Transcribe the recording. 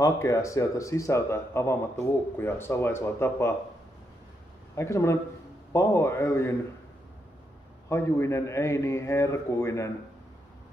Hakea sieltä sisältä avaamatta luukkuja salaisella tapaa. Aika semmonen paloöljyn hajuinen, ei niin herkullinen.